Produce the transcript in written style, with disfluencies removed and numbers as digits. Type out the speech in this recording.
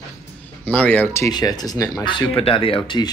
Mario t-shirt, isn't it? My Super Daddy-O t-shirt.